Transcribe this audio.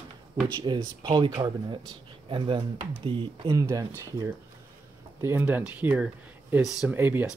which is polycarbonate, and then the indent here is some ABS